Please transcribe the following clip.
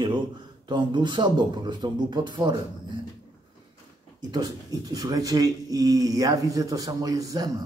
To on był sobą, po prostu on był potworem, nie? I słuchajcie, i ja widzę to samo jest ze mną.